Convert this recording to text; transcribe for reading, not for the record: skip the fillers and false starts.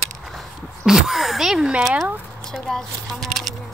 Wait, they have mail? So guys, we're coming over here.